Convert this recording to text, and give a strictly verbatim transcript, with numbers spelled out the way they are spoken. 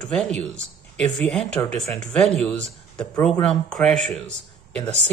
Values. If we enter different values, the program crashes. In the